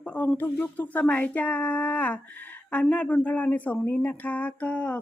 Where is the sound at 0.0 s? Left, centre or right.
Centre.